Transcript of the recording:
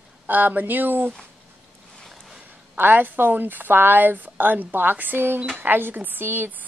A new iPhone 5 unboxing. As you can see, it's